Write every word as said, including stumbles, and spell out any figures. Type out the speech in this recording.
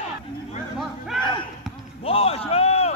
Boa, João!